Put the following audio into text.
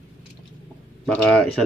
Baka isa